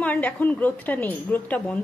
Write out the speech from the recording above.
এখন গ্রোথটা নেই, গ্রোথটা বন্ধ।